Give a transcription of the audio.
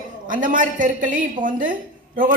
அந்த மாதிரி தெருக்களையும் இப்போ வந்து ரோடு.